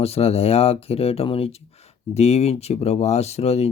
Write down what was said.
దయా కిరీటమునిచ్చి దీవించి ప్రభు ఆశీర్వదించి.